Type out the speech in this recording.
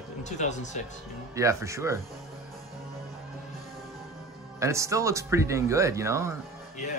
In 2006, you know? Yeah, for sure. And it still looks pretty dang good, you know? Yeah.